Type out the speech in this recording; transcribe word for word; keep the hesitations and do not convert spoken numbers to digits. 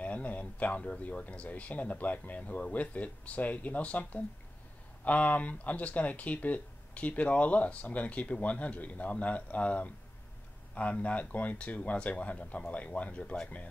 And founder of the organization and the black men who are with it say, you know something? Um, I'm just gonna keep it keep it all us. I'm gonna keep it one hundred. You know, I'm not um, I'm not going to, when I say one hundred, I'm talking about like one hundred black men.